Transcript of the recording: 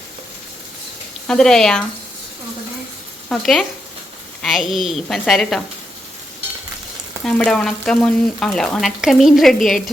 മധുരയാ? Okay. I പഞ്ചസാര കേട്ടോ. നമ്മുടെ ഉണക്കമീൻ റെഡി ആയിട്ട്.